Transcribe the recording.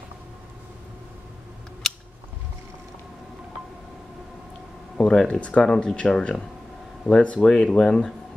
Alright, it's currently charging. Let's wait when